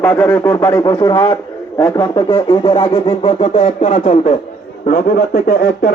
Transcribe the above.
বাজারের কোরবানি পশুর হাট এখন থেকে ঈদের আগের দিন পর্যন্ত একটানা চলবে। রবিবার থেকে একটানা।